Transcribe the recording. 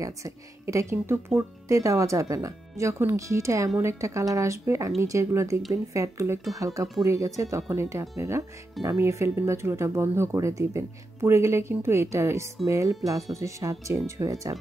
গেছে। এটা কিন্তু পুড়তে দেওয়া যাবে না। যখন ঘিটা এমন একটা কালার আসবে আর নিচেরগুলো দেখবেন ফ্যাটগুলো একটু হালকা পুড়ে গেছে, তখন এটা আপনারা নামিয়ে ফেলবেন বা চুলাটা বন্ধ করে দিবেন। পুড়ে গেলে কিন্তু এটার স্মেল প্লাস হচ্ছে স্বাদ চেঞ্জ হয়ে যাবে।